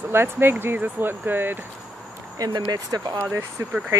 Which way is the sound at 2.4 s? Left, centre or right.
Right.